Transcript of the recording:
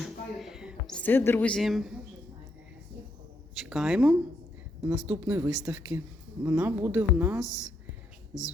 Все, друзі. Чекаємо на наступної виставки. Вона буде у нас з